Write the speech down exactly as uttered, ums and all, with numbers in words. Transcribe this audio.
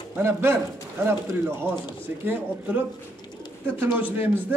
Mana bir qarab turinglar hozir. Sekin olib turib bitta tilovchilarimizda.